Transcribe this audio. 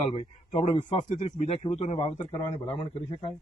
ભાઈ, તો આપણે વિશ્વાસ 33 બીજા ખેડૂતોને વાવેતર કરવાની ભલામણ કરી શકાય?